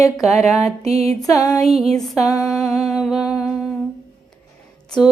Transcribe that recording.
करातीचा इसावा.